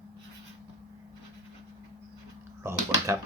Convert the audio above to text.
รอผลครับ